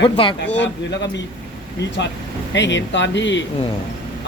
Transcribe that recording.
เพิ่นฝาก แต่ข้ามคืนแล้วก็มีช็อตให้เห็นตอนที่ เออ